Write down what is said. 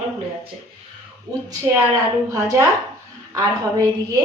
ভুলে যাচ্ছে। উচ্ছে আর আলু ভাজা, আর হবে এদিকে।